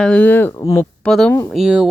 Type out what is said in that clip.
അത് 30ഉം ഈ.